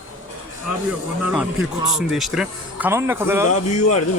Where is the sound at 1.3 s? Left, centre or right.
Centre.